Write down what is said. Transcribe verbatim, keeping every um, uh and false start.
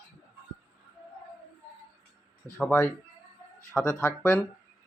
সবাই সাথে থাকবেন।